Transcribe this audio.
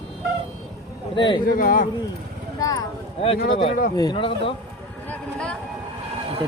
রে।